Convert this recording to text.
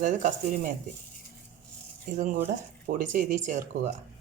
അതായത് കസ്തൂരി മേത്തി, ഇതും കൂടെ പൊടിച്ച് ഇതിൽ ചേർക്കുക.